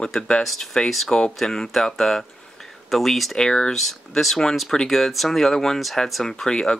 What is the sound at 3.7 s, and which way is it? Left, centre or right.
Speech, centre.